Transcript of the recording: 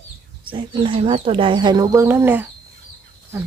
ใส่เพิ่นให้มาตัวใดให้หนูเบิ่งนำแหน่